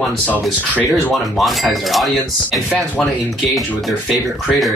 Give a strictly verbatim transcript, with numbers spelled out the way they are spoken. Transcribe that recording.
Want to solve is creators want to monetize their audience and fans want to engage with their favorite creator.